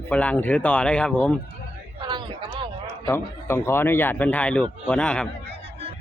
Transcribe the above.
ฝรั่งถือต่อเลยครับผม ฝรั่งก็มอง ต้องขออนุญาตเพิ่นถ่ายรูปก่อนนะครับ